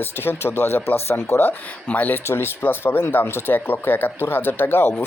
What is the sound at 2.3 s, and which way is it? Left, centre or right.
Speech, left.